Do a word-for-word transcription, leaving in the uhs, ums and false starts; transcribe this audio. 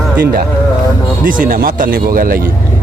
তিনটা দিছি না, মাথা নেবো গেল লাগি।